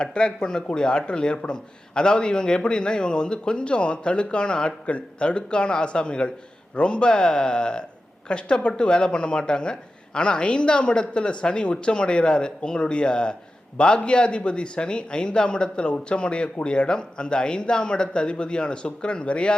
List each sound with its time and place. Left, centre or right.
0.0 s a man's voice: left